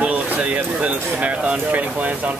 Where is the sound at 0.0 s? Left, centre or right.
Right.